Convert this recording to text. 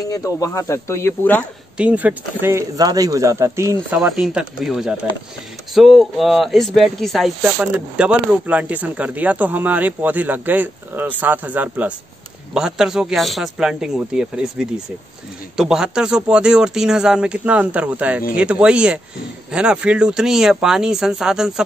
तो वहां तक तो ये पूरा 3 फीट से ज़्यादा ही हो जाता है, 3 3.25 तक भी हो जाता है। सो इस बेड की साइज पे अपन ने double row plantation कर दिया तो हमारे पौधे लग गए 7000 प्लस, 7200 के आसपास प्लांटिंग होती है फिर इस विधि से। तो 7200 पौधे और 3000 में कितना अंतर होता है? खेत वही है, है ना, फील्ड उतनी ही है, पानी संसाधन सब।